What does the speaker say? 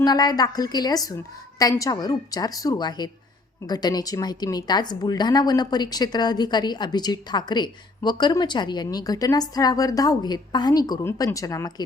रुग्णालयात दाखल केले असून त्यांच्यावर उपचार सुरू आहेत. घटनेची माहिती मिळताच बुलढाणा वनपरिक्षेत्र अधिकारी अभिजित ठाकरे व कर्मचारी यांनी घटनास्थळावर धाव घेत पाहणी करून पंचनामा केला.